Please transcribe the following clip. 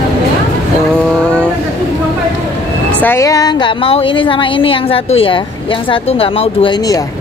Oh. Saya nggak mau ini sama ini yang satu ya. Yang satu nggak mau dua ini ya.